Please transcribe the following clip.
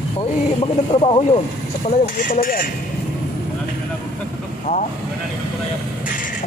O, eh, magandang trabaho yun. Sa palayan, kung palayan. Ha?